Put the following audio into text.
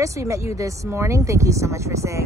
We met you this morning. Thank you so much for saying.